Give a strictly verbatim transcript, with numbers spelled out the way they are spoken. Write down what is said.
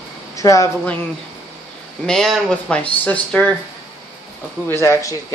Traveling man with my sister, who is actually